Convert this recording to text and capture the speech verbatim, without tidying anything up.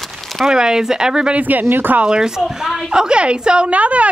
Anyways, everybody's getting new collars. Okay, so now that